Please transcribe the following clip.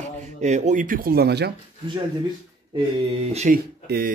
O ipi kullanacağım. Güzel de bir şey.